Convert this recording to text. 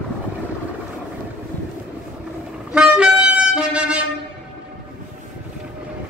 (no speech)